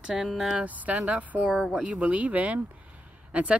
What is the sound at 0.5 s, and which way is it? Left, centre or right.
Speech, right.